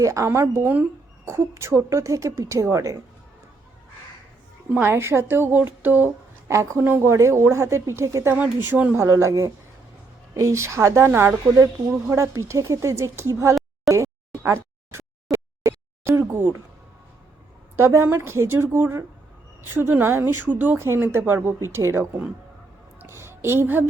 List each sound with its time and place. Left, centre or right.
0.0 s a woman's voice: right
0.6 s a woman's voice: right
1.2 s a woman's voice: right
4.7 s a woman's voice: right
6.5 s a woman's voice: right
8.3 s a woman's voice: right
9.0 s a woman's voice: right
13.9 s a sound: right
17.7 s a woman's voice: right
23.0 s a sound: right